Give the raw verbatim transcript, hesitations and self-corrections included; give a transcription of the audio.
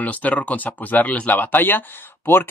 Los Terrorcons a pues darles la batalla, porque